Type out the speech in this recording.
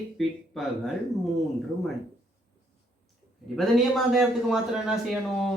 பிற்பகல் 3 மணி. இப்போ நியமன நேரத்துக்கு மாத்திரம் என்ன செய்யணும்?